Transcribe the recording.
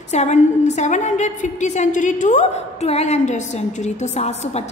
750 century to 1200 century. तो 750।